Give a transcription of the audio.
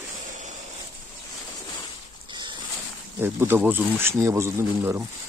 Evet, bu da bozulmuş. Niye bozuldu bilmiyorum.